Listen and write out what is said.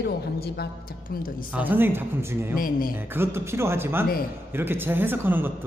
함지박 작품도 있어요. 아, 선생님 작품 중에요? 네네. 네, 그것도 필요하지만 네. 이렇게 재해석하는 것도.